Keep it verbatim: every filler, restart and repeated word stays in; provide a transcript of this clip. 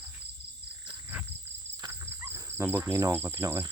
มาเบิกในหนองก่อนพี่น้องเอ้ย